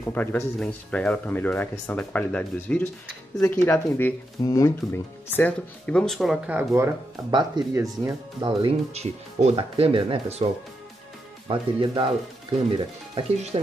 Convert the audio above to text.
Comprar diversas lentes para ela, para melhorar a questão da qualidade dos vídeos. Isso aqui irá atender muito bem, certo? E vamos colocar agora a bateriazinha da lente, ou da câmera, né, pessoal? Bateria da câmera. Aqui justamente.